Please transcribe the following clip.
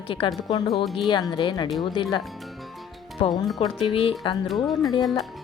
ಕರೆದುಕೊಂಡು ಹೋಗಿ ಅಂದರೆ ನಡೆಯುವುದಿಲ್ಲ. ಪೌಂಡ್ ಕೊಡ್ತೀವಿ ಅಂದರೂ ನಡೆಯಲ್ಲ.